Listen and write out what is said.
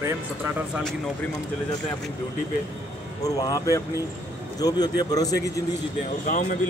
17-18 साल की नौकरी में हम चले जाते हैं अपनी ड्यूटी पे और वहाँ पे अपनी जो भी होती है भरोसे की ज़िंदगी जीते हैं। और गांव में भी।